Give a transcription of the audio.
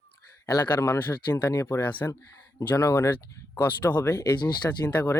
এলাকার মানুষের চিন্তা নিয়ে পড়ে আছেন, জনগণের কষ্ট হবে এই জিনিসটা চিন্তা করে।